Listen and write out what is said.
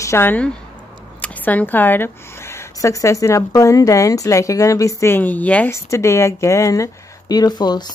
Sun card. Success in abundance. Like, you're going to be saying yes today again. Beautiful.